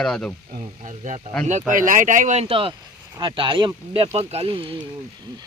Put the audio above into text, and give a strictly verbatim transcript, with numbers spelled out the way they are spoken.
કરવા દઉં. હારું જાતા. એટલે કોઈ લાઈટ આવી હોય ને તો આ ટાળી બે પગ કાલી.